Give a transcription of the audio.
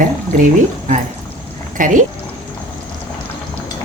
Gravy curry.